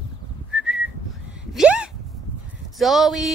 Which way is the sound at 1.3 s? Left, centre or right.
Centre.